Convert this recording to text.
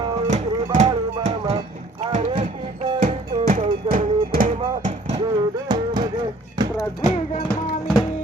श्री बाळू मामा, आरती करीतो चरणी प्रेमा, जय देव जय. पृथ्वी जन्मामी.